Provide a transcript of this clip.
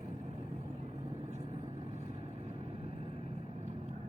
(no speech)